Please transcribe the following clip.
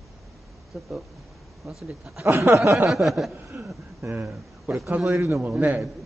ちょっと忘れた。これ数えるのもね。